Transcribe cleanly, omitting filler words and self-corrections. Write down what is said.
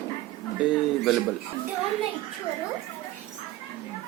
ఏ బలి బలి. ఇచ్చారు.